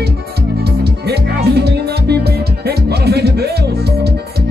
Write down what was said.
É gasolina, pipi. Bora, Zé de Deus.